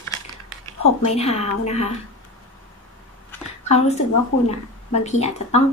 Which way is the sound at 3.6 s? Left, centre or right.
Centre.